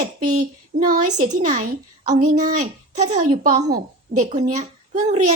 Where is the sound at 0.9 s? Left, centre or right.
Right.